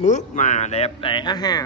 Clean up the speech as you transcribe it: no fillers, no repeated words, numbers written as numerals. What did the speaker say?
Mướt mà đẹp đẽ ha.